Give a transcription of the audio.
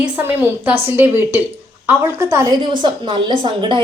ഈ സമയം മുംതാസിന്റെ വീട്ടിൽ അവൾക്ക് തലേ ദിവസം നല്ല സങ്കടമായി.